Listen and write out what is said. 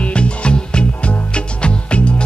(no speech)